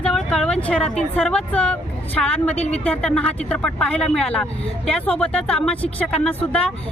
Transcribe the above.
जवळ कळवण शहरातील सर्वच शाळांमधील विद्यार्थ्यांना हा चित्रपट पाहायला मिळाला. त्यासोबतच आम्हा शिक्षकांना सुद्धा.